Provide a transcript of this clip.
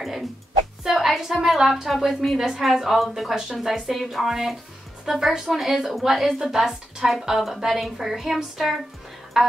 So I just have my laptop with me. This has all of the questions I saved on it. So the first one is, what is the best type of bedding for your hamster?